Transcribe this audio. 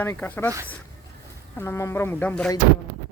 કસરત અને મમરો મોઢામાં ભરાઈ દેવાનો.